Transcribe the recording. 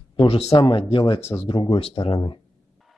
То же самое делается с другой стороны.